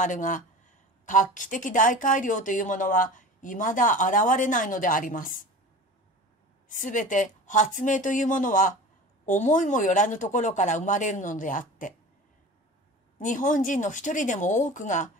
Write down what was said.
あるが、画期的大改良というものは未だ現れないのであります。すべて発明というものは思いもよらぬところから生まれるのであって、日本人の一人でも多くが。